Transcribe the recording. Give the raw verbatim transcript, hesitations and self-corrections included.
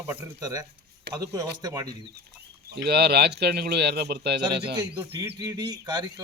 ಭಟ್ರಿರ್ತಾರೆ, ಅದಕ್ಕೂ ವ್ಯವಸ್ಥೆ ಮಾಡಿದ್ದೀವಿ. ಈಗ ರಾಜಕಾರಣಿಗಳು ಯಾರ ಬರ್ತಾ ಇದ್ದಾರೆ? ಸರ್, ಇದಕ್ಕೆ ಇದು T T D ಕಾರ್ಯಕ್ರಮ.